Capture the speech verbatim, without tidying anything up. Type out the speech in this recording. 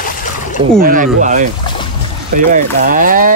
Ui, đây này bố bảo này. Thấy đây, đấy.